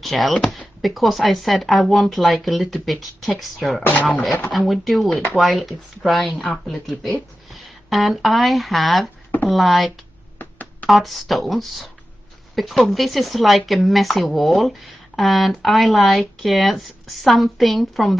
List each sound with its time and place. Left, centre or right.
0.0 s speech: centre
10.4 s a sound: left
10.9 s speech: centre